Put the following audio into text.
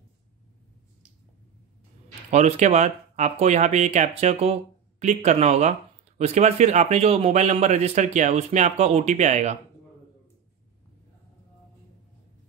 और उसके बाद आपको यहाँ पे ये कैप्चा को क्लिक करना होगा। उसके बाद फिर आपने जो mobile number register किया है उसमें आपका OTP आएगा।